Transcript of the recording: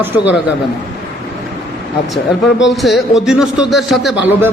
নষ্ট করা যাবে না। আচ্ছা, এরপর বলছে অধীনস্থদের সাথে ভালো।